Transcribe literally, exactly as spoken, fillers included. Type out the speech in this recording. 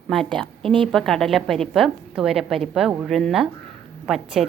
മാറ്റാം. ഇനിയിപ്പോൾ കടലപ്പരിപ്പ്, തുവരപ്പരിപ്പ്, ഉഴുന്ന്, പച്ചരി.